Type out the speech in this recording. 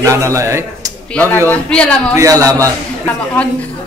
नानालाई है। Love you. Priya Lama. Priya Lama. On.